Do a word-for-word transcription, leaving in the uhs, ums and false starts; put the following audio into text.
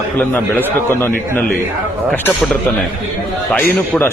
ಮಕ್ಕಳನ್ನ ಬೆಳೆಸ್ಬೇಕು ಅನ್ನೋ ನಿಟ್ಟಿನಲ್ಲಿ ಕಷ್ಟಪಟ್ಟಿರ್ತಾನೆ. ತಾಯಿನೂ ಕೂಡ.